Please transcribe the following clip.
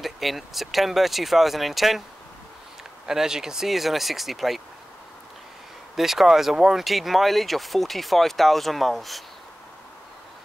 In September 2010, and as you can see, is on a 60 plate. This car has a warranted mileage of 45,000 miles.